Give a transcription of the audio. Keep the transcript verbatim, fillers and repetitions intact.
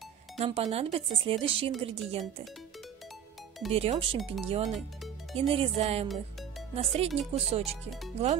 Нам понадобятся следующие ингредиенты. Берем шампиньоны и нарезаем их на средние кусочки. Главное,